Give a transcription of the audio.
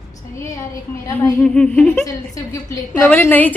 सही है यार, एक मेरा भाई है, सिर्फ गिफ्ट लेता है। मैं बोली नहीं।